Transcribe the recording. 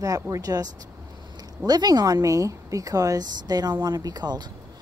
That were just living on me because they don't want to be culled.